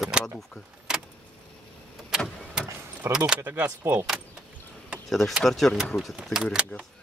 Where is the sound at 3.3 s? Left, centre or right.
Right.